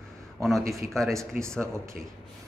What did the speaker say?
O notificare scrisă, ok.